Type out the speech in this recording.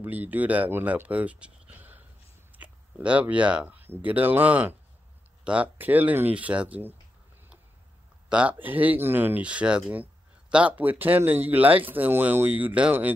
Do that when I post it. Love y'all. Get along. Stop killing each other. Stop hating on each other. Stop pretending you like someone when you don't. And